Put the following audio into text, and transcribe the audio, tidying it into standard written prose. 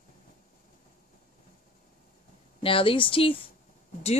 Now these teeth do